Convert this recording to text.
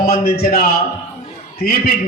సంబంధించిన తీపి.